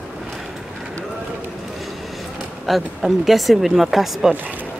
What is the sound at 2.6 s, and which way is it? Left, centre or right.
A woman's voice, centre.